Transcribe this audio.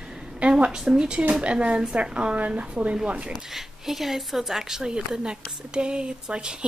And watch some YouTube and then start on folding the laundry. Hey guys, so it's actually the next day. It's like